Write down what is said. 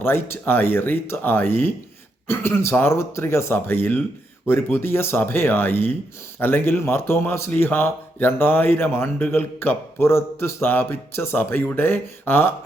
right ആയി, wreath ആയി സാർവത്രിക സഭയിൽ ഒരു പുതിയ സഭയായി, അല്ലെങ്കിൽ മാർത്തോമാ ശ്ലീഹ 2000 ആണ്ടുകൾക്കപ്പുറത്ത് സ്ഥാപിച്ച സഭയുടെ ആ